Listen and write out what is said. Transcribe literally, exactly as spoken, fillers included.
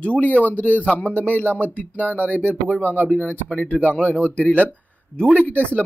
ஜூலியை வந்துட்டு சம்பந்தமே இல்லாமல் திட்டினா நிறைய பேர் புகழ்வாங்க அப்படின்னு நினச்சி பண்ணிட்டு இருக்காங்களோ என்னவோ தெரியல. ஜூலி கிட்ட சில